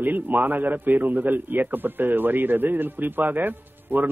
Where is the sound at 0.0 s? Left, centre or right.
Right.